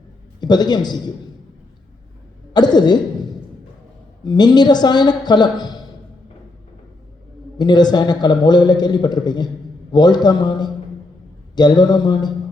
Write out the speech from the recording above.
இப்போதைக்கு MCQ. அடுத்தது மின்னிரசாயன களம். மின்னிரசாயன களம் ஓலவில் கேள்விப்பட்டிருப்பீங்க. வோல்டாமானி, கல்வனோமானி.